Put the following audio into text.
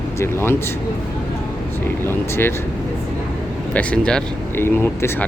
যে লঞ্চ, সেই লঞ্চের প্যাসেঞ্জার এই মুহূর্তে।